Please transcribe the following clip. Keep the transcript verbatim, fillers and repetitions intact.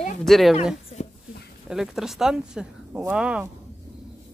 В деревне. Электростанция? Вау.